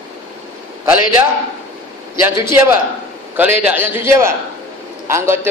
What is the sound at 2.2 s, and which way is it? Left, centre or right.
A man's voice, centre.